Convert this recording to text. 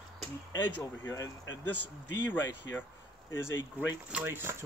the edge over here. And this V right here is a great place to